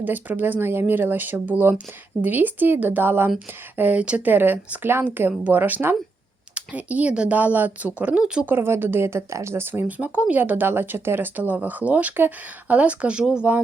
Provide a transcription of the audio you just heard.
Десь приблизно я мірила, що було 200, додала 4 склянки борошна і додала цукор. Ну, цукор ви додаєте теж за своїм смаком. Я додала 4 столових ложки, але скажу вам,